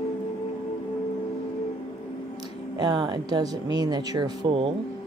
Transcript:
It doesn't mean that you're a fool.